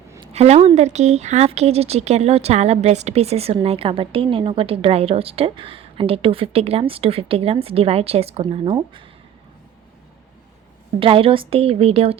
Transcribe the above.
Hello అందరికీ, half KG చికెన్లో చాలా బ్రెస్ట్ పీసెస్ ఉన్నాయి కాబట్టి నేను ఒకటి డ్రై రోస్ట్ అంటే 250 grams 250 grams divide చేసుకున్నాను. Dry roast video.